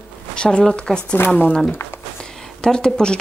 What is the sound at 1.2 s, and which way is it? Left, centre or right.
Speech, left.